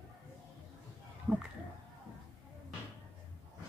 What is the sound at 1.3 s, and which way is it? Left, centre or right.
Speech, centre.